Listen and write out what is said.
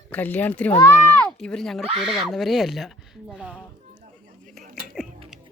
കല്യാണത്തിന് വന്നതാണ്. ഇവർ ഞങ്ങളുടെ കൂടെ വന്നവരേ അല്ല.